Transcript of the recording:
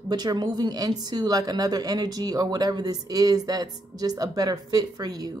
But you're moving into like another energy or whatever this is that's just a better fit for you.